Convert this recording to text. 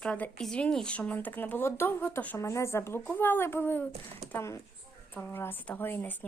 Правда, извините, що мене так не було довго, то що мене заблокували були там пару разів, того і не знімала.